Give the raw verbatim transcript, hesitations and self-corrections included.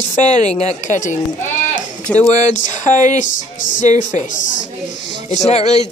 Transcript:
Failing at cutting the world's hardest surface. It's not really.